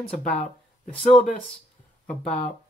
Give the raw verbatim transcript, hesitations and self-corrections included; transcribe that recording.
About the syllabus, about